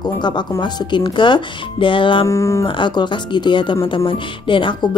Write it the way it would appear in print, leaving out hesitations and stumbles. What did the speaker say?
Aku ungkap, aku masukin ke dalam kulkas gitu ya teman-teman. Dan aku